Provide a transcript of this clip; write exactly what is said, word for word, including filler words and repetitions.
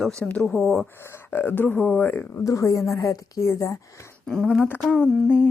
Зовсім другого, е, другого, другої енергетики йде. Вона така не.